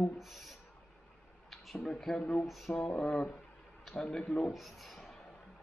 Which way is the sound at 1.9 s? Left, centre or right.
Centre.